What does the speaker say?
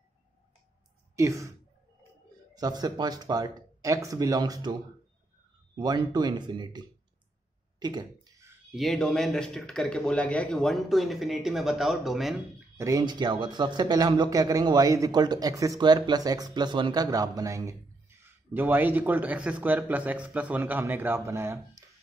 If सबसे first part x belongs to 1 to infinity, ठीक है, ये डोमेन रेस्ट्रिक्ट करके बोला गया कि 1 टू इन्फिनिटी में बताओ डोमेन रेंज क्या होगा। तो सबसे पहले हम लोग क्या करेंगे, y is equal to x square plus x plus 1 का ग्राफ बनाएंगे। जो y is equal to x square plus x plus 1 का हमने ग्राफ बनाया।